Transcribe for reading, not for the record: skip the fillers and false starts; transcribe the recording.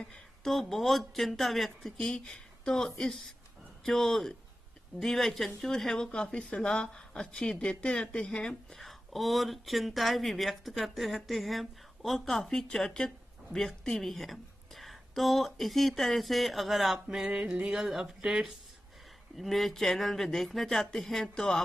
तो बहुत चिंता व्यक्त की। तो इस जो DY Chandrachud है वो काफ़ी सलाह अच्छी देते रहते हैं और चिंताएं भी व्यक्त करते रहते हैं और काफ़ी चर्चित व्यक्ति भी हैं। तो इसी तरह से अगर आप मेरे लीगल अपडेट्स मेरे चैनल में देखना चाहते हैं तो आप।